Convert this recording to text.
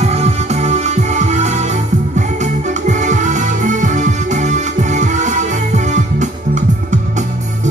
(no speech)